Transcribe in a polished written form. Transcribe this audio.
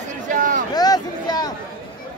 Jai Shri Shyam.